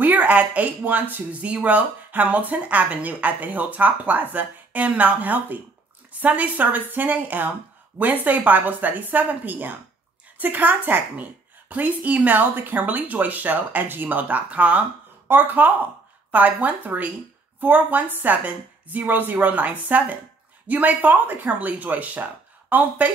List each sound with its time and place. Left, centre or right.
0.0 s a woman's voice: right